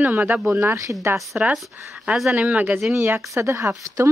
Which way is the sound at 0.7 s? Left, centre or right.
Right.